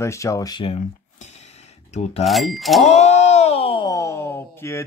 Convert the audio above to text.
28. Tutaj. O!